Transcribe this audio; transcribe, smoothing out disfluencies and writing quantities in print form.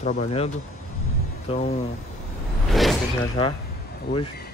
Trabalhando, então eu vou viajar hoje.